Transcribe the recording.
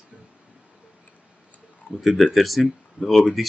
وتبدأ ترسم. هو بيديك.